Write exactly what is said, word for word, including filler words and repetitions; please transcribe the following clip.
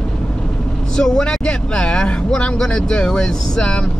So when I get there, what I'm gonna do is um,